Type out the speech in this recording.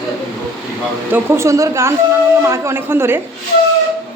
তো খুব সুন্দর গান শোনানো হলো মাকে অনেকক্ষণ ধরে।